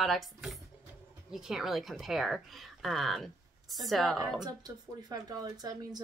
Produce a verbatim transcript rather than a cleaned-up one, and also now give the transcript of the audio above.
You can't really compare. Um, so If that adds up to forty-five dollars, that means.